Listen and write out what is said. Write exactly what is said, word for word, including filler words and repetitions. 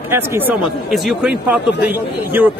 Asking someone, is Ukraine part of the European